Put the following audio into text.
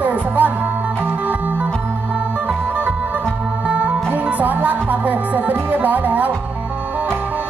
สะก้อน ยิงสอนรักปากอกเสร็จไปที่เรียบร้อยแล้ว